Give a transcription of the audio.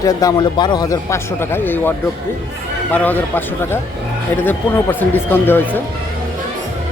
এটার দাম হলো 12,500 টাকা। এই ওয়ার্ড্রপটি 12,500 টাকা। এটাতে 15% ডিসকাউন্ট দেওয়া হয়েছে।